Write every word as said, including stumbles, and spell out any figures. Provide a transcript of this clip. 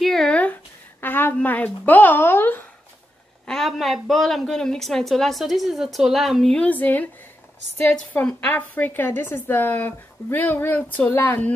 Here I have my bowl. I have my bowl. I'm going to mix my tola. So this is the tola I'm using, straight from Africa. This is the real, real tola.